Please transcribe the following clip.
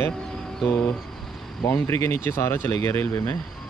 तो बाउंड्री के नीचे सारा चले गया रेलवे में।